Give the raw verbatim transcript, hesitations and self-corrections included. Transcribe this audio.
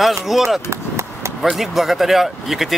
Наш город возник благодаря Екатерине.